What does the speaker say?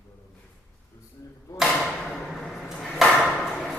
То есть никто.